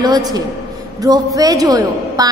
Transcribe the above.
છે. રોપવે જોયો.